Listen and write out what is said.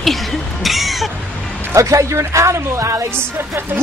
Okay, you're an animal, Alex.